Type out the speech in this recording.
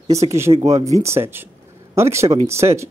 Esse aqui chegou a 27. Na hora que chegou a 27,